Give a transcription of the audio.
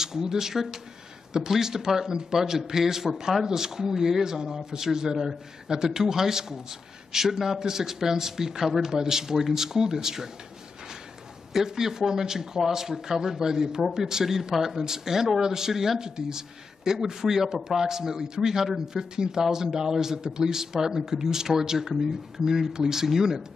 School District? The police department budget pays for part of the school liaison officers that are at the two high schools. Should not this expense be covered by the Sheboygan School District? If the aforementioned costs were covered by the appropriate city departments and or other city entities, it would free up approximately $315,000 that the police department could use towards their community policing unit.